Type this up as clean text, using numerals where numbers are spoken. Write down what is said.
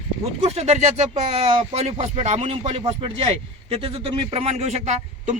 उत्कृष्ट दर्जाचं polyphosphate, ammonium polyphosphate जे आहे ते त्याचं तुम्ही प्रमाण घेऊ शकता.